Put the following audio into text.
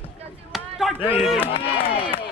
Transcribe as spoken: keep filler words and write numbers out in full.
There you go.